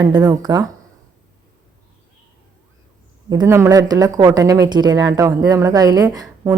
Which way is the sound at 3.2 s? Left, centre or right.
Centre.